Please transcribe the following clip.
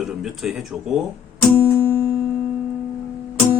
Mute 해주고.